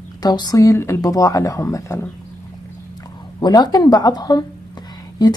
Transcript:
توصيل البضاعة لهم مثلا. ولكن بعضهم.